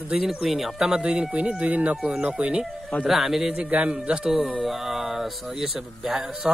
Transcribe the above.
2 दिन कुहिने, हप्तामा 2 दिन कुहिने, 2 दिन नकुहिने। र हामीले चाहिँ ग्राम जस्तो यस।